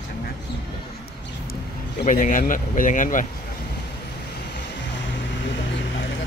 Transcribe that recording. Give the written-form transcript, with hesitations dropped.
ชะงัก ก็ไปอย่างนั้นนะไปอย่างนั้นไป คือต้องรีบไปแล้วก็